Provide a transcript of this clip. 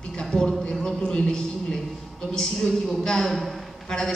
Picaporte, rótulo ilegible, domicilio equivocado, para.